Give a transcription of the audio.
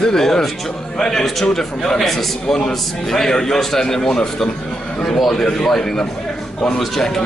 Did he? Yeah. There was two different premises. One was here, you're standing in one of them. There's a wall there dividing them. One was Jack.